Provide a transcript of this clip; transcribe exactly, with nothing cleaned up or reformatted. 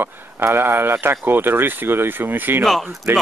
All'attacco terroristico di Fiumicino no, degli